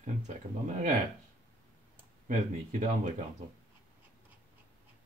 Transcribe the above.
En trek hem dan naar rechts. Met het nietje de andere kant op.